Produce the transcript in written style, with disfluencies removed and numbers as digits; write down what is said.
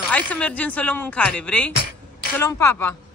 Hai să mergem să luăm mâncare, vrei? Să luăm papa.